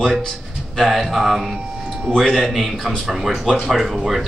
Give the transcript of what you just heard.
Where that name comes from, what part of a word.